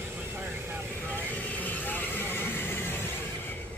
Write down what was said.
Get my tires half dry and cleaned out.